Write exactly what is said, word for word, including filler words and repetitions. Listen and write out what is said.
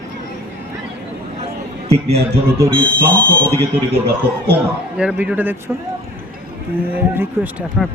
Kick নেওয়ার জন্য তৈরি ট্রাম্প, অপরদিকে তৈরি গোলরক্ষক ওমা। যারা ভিডিওটা দেখছো, রিকোয়েস্ট আপনার।